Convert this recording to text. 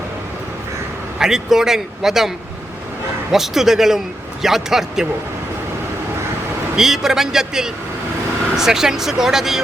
അഴീക്കോടൻ വധം വസ്തുതകളും യാഥാർത്ഥ്യവും. ഈ പ്രപഞ്ചത്തിൽ സെഷൻസ് കോടതിയുടെ